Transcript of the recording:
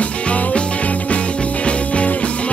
Oh.